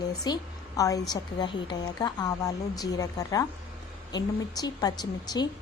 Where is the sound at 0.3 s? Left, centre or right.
Centre.